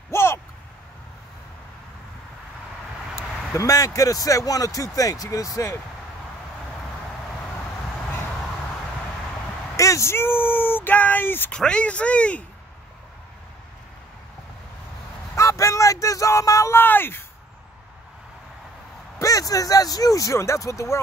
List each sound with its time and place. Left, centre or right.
0.1 s a sound: left
3.2 s speech: left
9.8 s speech: left
11.5 s speech: centre
15.3 s a sound: left
16.7 s speech: left
19.1 s speech: left